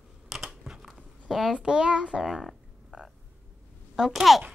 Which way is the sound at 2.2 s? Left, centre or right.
Centre.